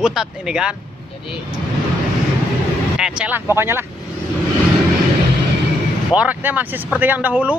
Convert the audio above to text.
Butat ini kan. Jadi kece lah pokoknya lah. Poreknya masih seperti yang dahulu.